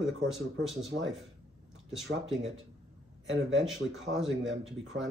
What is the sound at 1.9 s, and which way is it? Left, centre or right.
Speech, centre.